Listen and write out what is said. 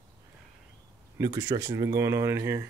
New construction's been going on in here.